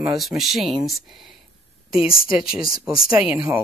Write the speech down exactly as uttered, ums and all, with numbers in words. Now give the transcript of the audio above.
Most machines, these stitches will stay in holes.